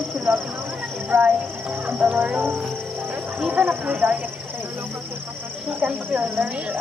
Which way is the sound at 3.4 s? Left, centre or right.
Right.